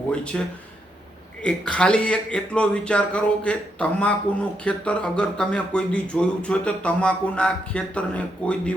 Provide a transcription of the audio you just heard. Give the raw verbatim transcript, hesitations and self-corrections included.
હોય છે. એ ખાલી એક એટલો વિચાર કરો કે તમાકુનું ખેતર અગર તમે કોઈ દી જોયું છે તો તમાકુના ખેતરને કોઈ દી.